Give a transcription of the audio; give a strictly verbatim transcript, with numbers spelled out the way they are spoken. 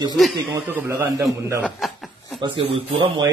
Teka tokabolaka ndambo ndambo parce que boye courant moyen.